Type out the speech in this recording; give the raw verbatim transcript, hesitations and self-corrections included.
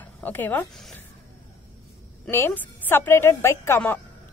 ஓகேவா? Names separated by comma.